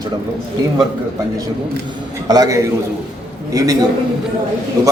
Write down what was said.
Team work పనిచేసారు. అలాగే ఈరోజు ఈవినింగ్.